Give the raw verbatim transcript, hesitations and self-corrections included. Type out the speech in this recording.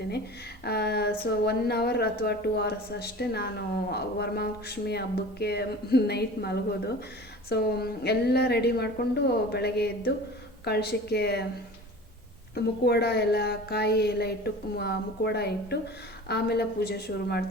So one hour ಅಥವಾ two hours ಅಷ್ಟೇ ನಾನು ವರಮಹಾಲಕ್ಷ್ಮಿ ಹಬ್ಬಕ್ಕೆ ನೈಟ್ ಮಲಗೋದು. ಸೊ ಎಲ್ಲ ರೆಡಿ ಮಾಡಿಕೊಂಡು ಬೆಳಗ್ಗೆ ಎದ್ದು ಕಳಶಕ್ಕೆ ಮುಖವಾಡ ಎಲ್ಲ, ಕಾಯಿ ಎಲ್ಲ ಇಟ್ಟು, ಮುಖವಾಡ ಇಟ್ಟು ಆಮೇಲೆ ಪೂಜೆ ಶುರು ಮಾಡ್ತೀನಿ.